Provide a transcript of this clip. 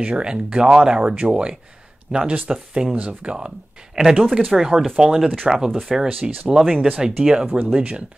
And God our joy, not just the things of God. And I don't think it's very hard to fall into the trap of the Pharisees, loving this idea of religion.